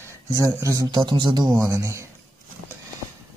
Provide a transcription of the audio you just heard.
За результатом задоволений.